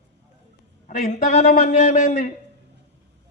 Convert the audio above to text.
అరే ఇంతగానం అన్యాయమైంది.